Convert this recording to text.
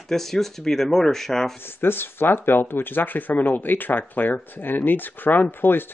This used to be the motor shaft. This flat belt, which is actually from an old 8-track player, and it needs crown pulleys.